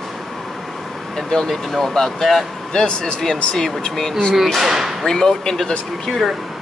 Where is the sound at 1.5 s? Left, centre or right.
Centre.